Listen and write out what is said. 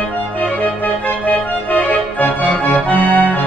(no speech)